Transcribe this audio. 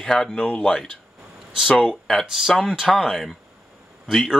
Had no light. So at some time, the